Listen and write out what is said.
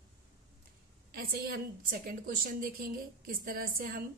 ऐसे ही हम second question देखेंगे किस तरह से हम।